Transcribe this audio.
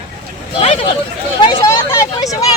पैसे होत आहे, पैसे.